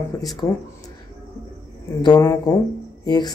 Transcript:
इसको दोनों को एक।